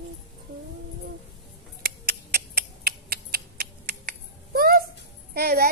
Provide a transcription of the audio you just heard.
Bos.